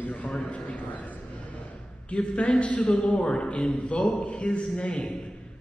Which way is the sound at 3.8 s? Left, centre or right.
Left.